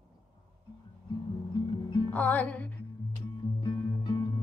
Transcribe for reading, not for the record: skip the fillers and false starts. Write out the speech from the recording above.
On.